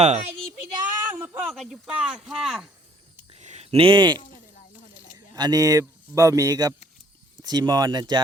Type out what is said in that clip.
สบายดีพี่น้อง มาพ้อกันอยู่ป่าค่ะ นี่ อันนี้บ่าวหมีกับซีมอนนะจ๊